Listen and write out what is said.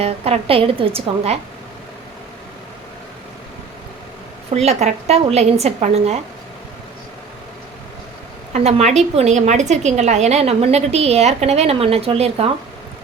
கரெக்டாக எடுத்து வச்சுக்கோங்க. ஃபுல்லாக கரெக்டாக உள்ளே இன்சர்ட் பண்ணுங்கள். அந்த மடிப்பு நீங்கள் மடிச்சிருக்கீங்களா? ஏன்னா நம்ம முன்னக்கிட்டே ஏற்கனவே நம்ம என்ன சொல்லியிருக்கோம்.